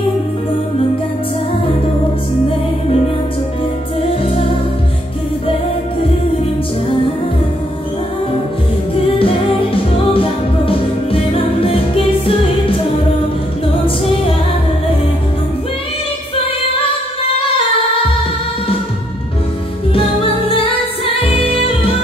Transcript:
있는 것만 같아도 손 내밀면 저 끝을 다 그대 그림자 그댈 또 갖고 내 맘 느낄 수 있도록 놓지 않을래. I'm waiting for you now. 너와 나 사이.